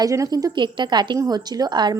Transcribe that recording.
তাই জন্য কিন্তু কেকটা কাটিং হচ্ছিল। আর